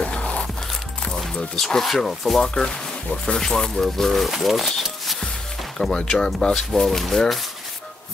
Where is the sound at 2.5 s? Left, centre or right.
Centre.